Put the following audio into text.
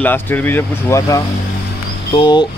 Last year भी जब कुछ हुआ था तो।